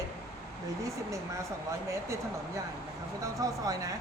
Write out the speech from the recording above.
หรือ 21 มา 200 เมตร ติดถนนใหญ่นะครับ ไม่ต้องเข้าซอยนะ